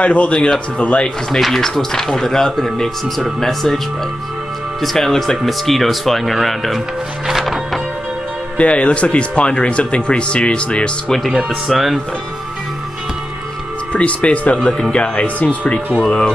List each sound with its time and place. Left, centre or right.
0.0 s speech: left
1.4 s speech: centre
4.8 s speech: centre
7.4 s music: centre
8.5 s speech: left
11.1 s speech: centre
13.9 s speech: left